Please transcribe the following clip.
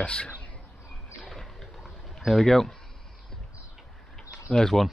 Yes. There we go. There's one.